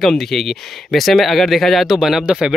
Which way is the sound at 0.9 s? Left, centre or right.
Centre.